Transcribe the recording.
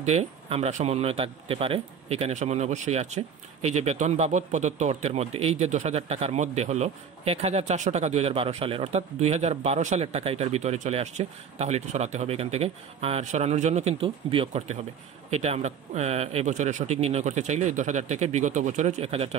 আমরা সমন্বয় থাকতে পারে, এখানে সমন্বয় অবশ্যই আছে। এই যে বেতন বাবদ প্রদত্ত অর্থের মধ্যে এই যে 10,000 টাকার মধ্যে হলো 1,400 টাকা 2012 সালের, অর্থাৎ 2012 সালের টাকা এটার ভিতরে চলে আসছে। তাহলে এটা সরাতে হবে এখান থেকে, আর সরানোর জন্য কিন্তু বিয়োগ করতে হবে। এটা আমরা এই বছরের সঠিক নির্ণয় করতে চাইলে এই 10,000 থেকে বিগত বছরের 1,400।